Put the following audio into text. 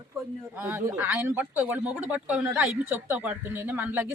ఆయన పట్టుకో, వాళ్ళు మొగుడు పట్టుకో ఉన్నాడు, అవి చెప్తా పడుతుంది మన.